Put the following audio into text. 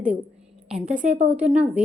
ఎంతసేపు అవుతున్నా.